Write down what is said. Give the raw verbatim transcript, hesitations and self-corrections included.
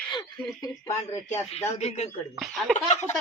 पांढरं कॅस जाऊ दे कुंकड. आणि का कुठं?